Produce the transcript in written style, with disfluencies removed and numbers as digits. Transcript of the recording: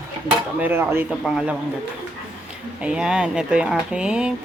Dito, meron ako dito pangalawang gata. Ayan, ito yung aking